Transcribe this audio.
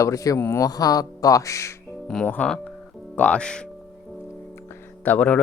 তারপর হচ্ছে মহাকাশ, মহাকাশ। তারপরে হলো।